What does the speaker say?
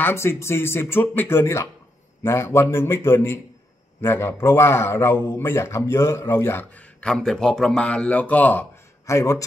30 40 ชุดไม่เกินนี้หรอกนะวันหนึ่งไม่เกินนี้ นะครับเพราะว่าเราไม่อยากทำเยอะเราอยากทำแต่พอประมาณแล้วก็ให้รส